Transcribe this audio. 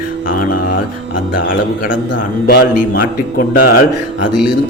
ஆனால் அந்த அளவு கடந்த அன்பால் நீ மாட்டிக்கொண்டால் அதிலிருந்து